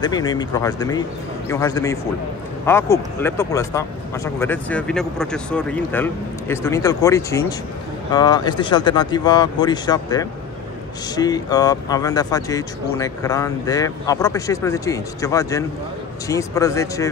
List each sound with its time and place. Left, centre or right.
0.0 s speech: centre